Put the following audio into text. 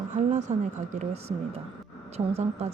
한라산에 가기로 했습니다. 정상까지.